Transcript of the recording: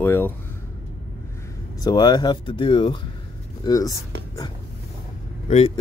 Oil. So what I have to do is right